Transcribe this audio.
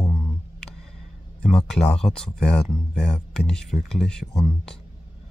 Um immer klarer zu werden, wer bin ich wirklich und